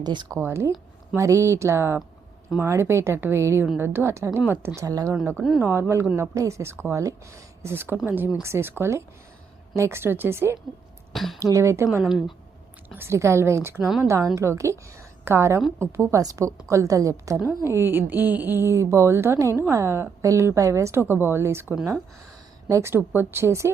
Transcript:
చేసుకోవాలి. మరీ ఇట్లా మాడిపోయేటట్టు వేడి ఉండొద్దు, అట్లానే మొత్తం చల్లగా ఉండకుండా నార్మల్గా ఉన్నప్పుడు వేసేసుకోవాలి. వేసేసుకొని మంచిగా మిక్స్ చేసుకోవాలి. నెక్స్ట్ వచ్చేసి ఏవైతే మనం ఉసిరికాయలు వేయించుకున్నామో దాంట్లోకి కారం, ఉప్పు, పసుపు కొలతలు చెప్తాను. ఈ ఈ బౌల్తో నేను వెల్లుల్లిపాయ వేస్ట్ ఒక బౌల్ తీసుకున్నా. నెక్స్ట్ ఉప్పు వచ్చేసి.